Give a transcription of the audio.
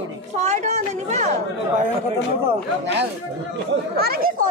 100 ଟଙ୍କା ଦେନି ବା। ଆରେ କି।